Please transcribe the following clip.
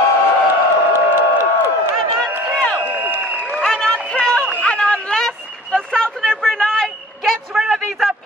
And until and unless the Sultan of Brunei gets rid of these